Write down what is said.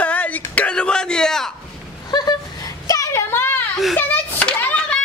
哎，你干什么你？干什么？现在瘸了吧？